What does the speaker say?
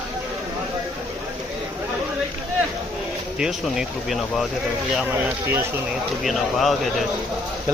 1301 રૂપિયાનો ભાવ છે. તો આ માલના 1301 રૂપિયાનો ભાવ છે.